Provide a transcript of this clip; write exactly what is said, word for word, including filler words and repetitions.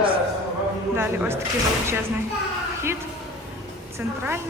Далі ось такий величезний вхід, центральний.